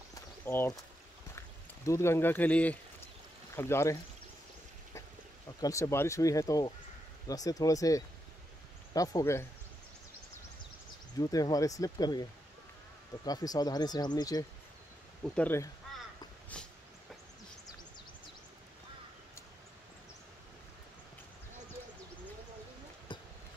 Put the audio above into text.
और दूध गंगा के लिए हम जा रहे हैं। और कल से बारिश हुई है तो रास्ते थोड़े से टफ हो गए हैं, जूते हमारे स्लिप कर रहे हैं, तो काफ़ी सावधानी से हम नीचे उतर रहे हैं।